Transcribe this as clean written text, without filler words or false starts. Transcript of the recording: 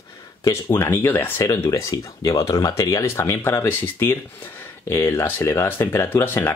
que es un anillo de acero endurecido. Lleva otros materiales también para resistir las elevadas temperaturas en la